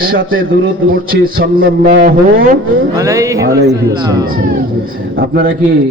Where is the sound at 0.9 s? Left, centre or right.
Right.